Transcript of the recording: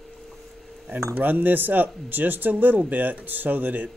And run this up just a little bit so that it